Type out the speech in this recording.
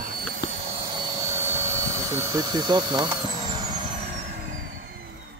I can switch this off now.